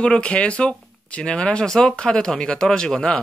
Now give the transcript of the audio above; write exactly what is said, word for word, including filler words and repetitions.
으로 계속 진행을 하셔서 카드 더미가 떨어지거나.